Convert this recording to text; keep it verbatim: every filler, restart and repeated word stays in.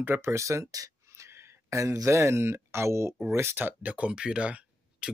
hundred percent, and then I will restart the computer to